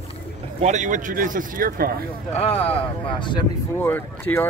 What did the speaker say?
Why don't you introduce us to your car? My 74 TR.